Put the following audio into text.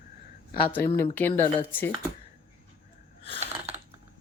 આ તો એમને એમ કેન્ડલ જ છે.